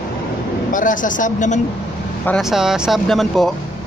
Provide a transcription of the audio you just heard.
Para sa sub naman po,